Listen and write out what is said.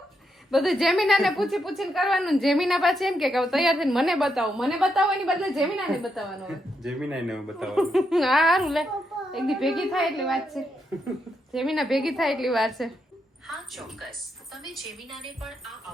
બધું જેમિનાને પૂછી પૂછીને કરવાનું ને જેમિના પાછી એમ કે હવે તૈયાર થઈને મને બતાવો, મને બતાવો, એની બદલે જેમિનાને બતાવવાનું હવે. જેમિનાઈને બતાવવાનું. હા, સારું લે, એક દી ભેગી થાય એટલી વાત છે. જેમિના ભેગી થાય એટલી વાર છે. હા, ચોક્કસ. તમે જેમિનાને પણ આ.